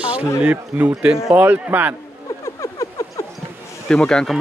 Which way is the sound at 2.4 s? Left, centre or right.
Left.